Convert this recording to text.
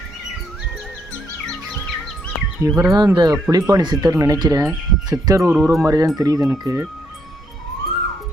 இவர் தான் இந்த புலிப்பாணி சித்தர்னு நினைக்கிறேன். சித்தர் ஒரு உருவம் மாதிரி தான் தெரியுது எனக்கு.